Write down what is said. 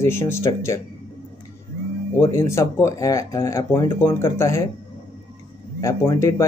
Structure. और इन सबको appoint कौन करता है? Appointed by.